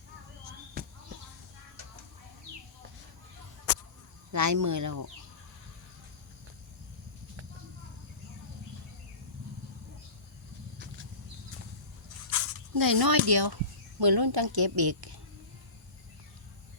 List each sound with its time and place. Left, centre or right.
0.8 s a sound: centre
4.3 s speech: right
12.7 s a woman's voice: right